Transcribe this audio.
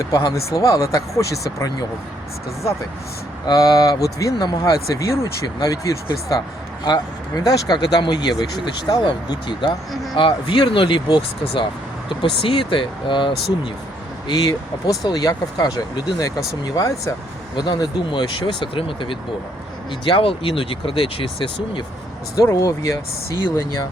Погані слова, але так хочеться про нього сказати. От він намагається віруючим, навіть віруючим в Христа. А пам'ятаєш, як Адаму і Єву, якщо ти читала в Буті, да? Мгм. А вірно ли Бог сказав, то посіяти сумнів. І апостол Яков каже, людина, яка сумнівається, вона не думає щось отримати від Бога. І дьявол іноді краде через цей сумнів здоров'я, зцілення.